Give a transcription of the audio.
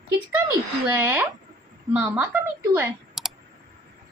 किसका मीटू है? मामा का मीटू है।